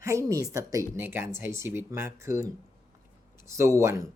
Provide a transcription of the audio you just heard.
ให้มีสติในการใช้ชีวิตมากขึ้น ส่วน